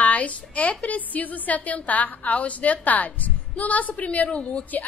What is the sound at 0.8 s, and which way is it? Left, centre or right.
A woman's voice, left.